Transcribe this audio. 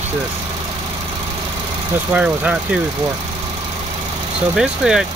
This wire was hot too before. So basically I